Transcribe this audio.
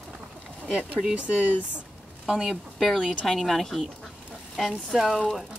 It produces only barely a tiny amount of heat. And so